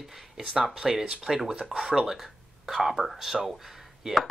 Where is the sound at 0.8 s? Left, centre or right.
Centre.